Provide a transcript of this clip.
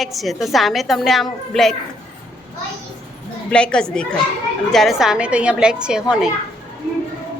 છે તો સામે તમને આમ બ્લેક બ્લેક જ દેખાય અને જ્યારે સામે તો અહીંયા બ્લેક છે હો નહીં.